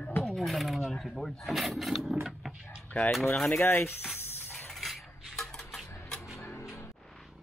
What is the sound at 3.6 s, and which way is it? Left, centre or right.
Speech, left.